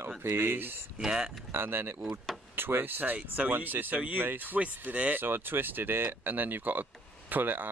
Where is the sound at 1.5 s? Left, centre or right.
Right.